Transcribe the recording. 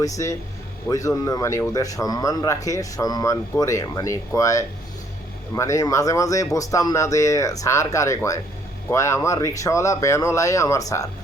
হয়েছে, ওই জন্য মানে ওদের সম্মান রাখে, সম্মান করে মানে কয়, মানে মাঝে মাঝে বুঝতাম না যে স্যার কারে কয়, কয় আমার রিক্সাওয়ালা ভ্যানওয়ালাই আমার স্যার।